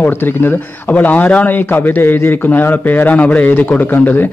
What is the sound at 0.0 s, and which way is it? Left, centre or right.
Speech, left.